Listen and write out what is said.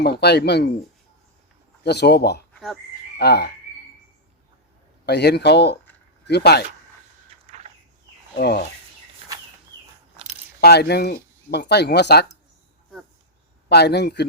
บั้งไฟเมืองยโสบ่ ครับ ไปเห็นเขาถือป้าย เออ ป้ายหนึ่งบั้งไฟหัวสัก ครับ ป้ายหนึ่งขึ้น